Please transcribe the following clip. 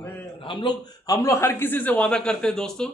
हम लोग हर किसी से वादा करते हैं दोस्तों।